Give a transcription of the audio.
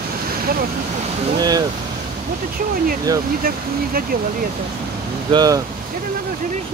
Дорожную службу, да? Нет. Вот и чего нет, не доделали это? Да. Это надо железно.